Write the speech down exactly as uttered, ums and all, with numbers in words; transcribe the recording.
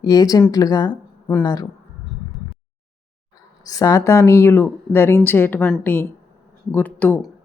ఏజెంట్లుగా ఉన్నారు. సాతానీయులు ధరించేటువంటి గుర్తు.